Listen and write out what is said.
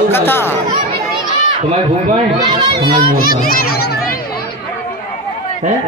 कथा। तुम्हारे फूफा है, हमारे मौसा है।